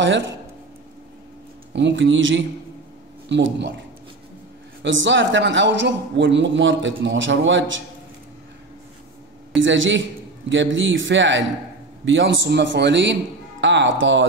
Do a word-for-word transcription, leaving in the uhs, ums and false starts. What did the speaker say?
وممكن يجي مضمر. الظاهر تمن أوجه والمضمر اتناشر وجه. إذا جه جاب لي فعل بينصب مفعولين أعطى.